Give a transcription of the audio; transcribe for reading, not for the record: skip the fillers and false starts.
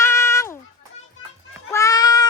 ง กวาง